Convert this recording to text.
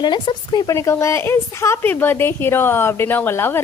Subscribe பண்ணிக்கோங்க. Is happy birthday hero அப்படின்னு அவங்க லவர்.